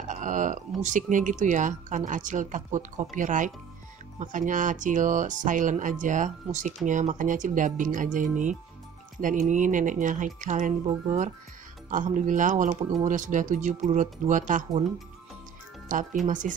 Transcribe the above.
Musiknya gitu ya, karena Acil takut copyright, makanya Acil silent aja musiknya, makanya Acil dubbing aja ini. Dan ini neneknya Haikal yang di Bogor. Alhamdulillah walaupun umurnya sudah 72 tahun, tapi masih.